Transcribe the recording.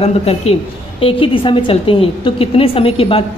आरंभ करके एक ही दिशा में चलते हैं तो कितने समय के बाद।